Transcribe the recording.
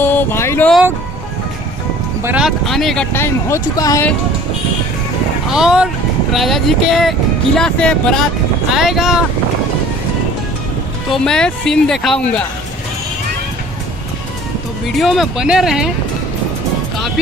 तो भाई लोग, बारात आने का टाइम हो चुका है और राजा जी के किला से बारात आएगा तो मैं सीन दिखाऊंगा, तो वीडियो में बने रहें। काफ़ी।